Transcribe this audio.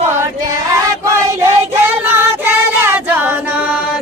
कहिले खेल नखेल्या जन।